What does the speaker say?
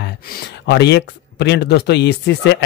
है। और ये प्रिंट दोस्तों इसी से।